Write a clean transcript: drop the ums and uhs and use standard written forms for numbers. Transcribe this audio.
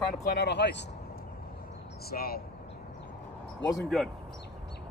Trying to plan out a heist. So, wasn't good.